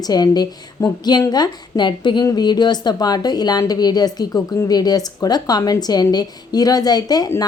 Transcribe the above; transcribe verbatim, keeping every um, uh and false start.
చేయండి. ముఖ్యంగా net picking వీడియోస్తో పాటు ఇలాంటి వీడియోస్కి, కుకింగ్ వీడియోస్కి కూడా కామెంట్ చేయండి. ఈరోజు అయితే.